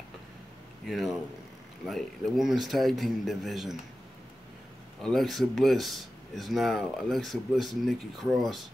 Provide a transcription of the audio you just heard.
You know, like the women's tag team division. Alexa Bliss is now Alexa Bliss and Nikki Cross.